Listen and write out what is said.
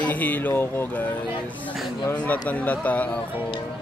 Hihilo ko, guys. Parang latang-lata ako.